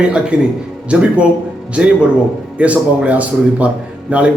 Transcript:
அக்கினி. ஜெபிப்போம், ஜெயம் வருவோம். ஏசப்பா உங்களை ஆசீர்வதிப்பார். நாளை.